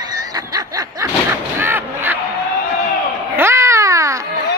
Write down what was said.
Ah!